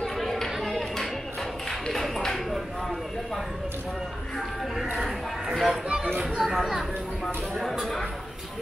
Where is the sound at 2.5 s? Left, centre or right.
Centre.